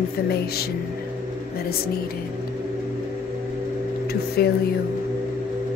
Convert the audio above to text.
Information that is needed to fill you.